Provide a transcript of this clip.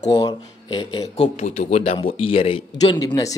Ko poto ko danbɔ i yɛrɛ ye. Jɔn de bɛna se?